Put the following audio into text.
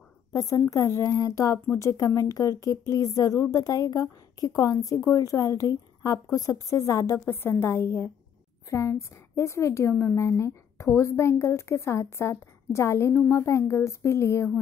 पसंद कर रहे हैं। तो आप मुझे कमेंट करके प्लीज़ ज़रूर बताइएगा कि कौन सी गोल्ड ज्वेलरी आपको सबसे ज़्यादा पसंद आई है। फ्रेंड्स, इस वीडियो में मैंने ठोस बैंगल्स के साथ साथ जालीनुमा बैंगल्स भी लिए हुए।